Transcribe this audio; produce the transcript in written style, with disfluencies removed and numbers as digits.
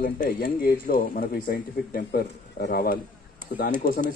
అంటే యంగ్ ఏజ్లో మనకు ఈ సైంటిఫిక్ టెంపర్ రావాలి. సో దానికోసమే.